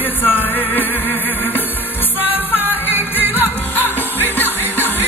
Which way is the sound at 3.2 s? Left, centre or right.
Right.